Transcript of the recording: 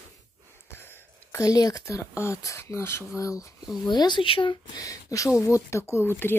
Коллектор от нашего ЛВС. Нашел вот такой вот.